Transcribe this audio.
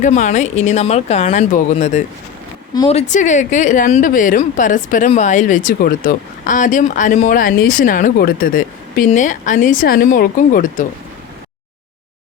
രംഗമാണ് ഇനി നമ്മൾ കാണാൻ പോകുന്നത്. മുറിച്ച കേക്ക് രണ്ടുപേരും പരസ്പരം വായിൽ വെച്ച് കൊടുത്തു. ആദ്യം അനുമോൾ അനീഷിനാണ് കൊടുത്തത്. പിന്നെ അനീഷ് അനുമോൾക്കും കൊടുത്തു.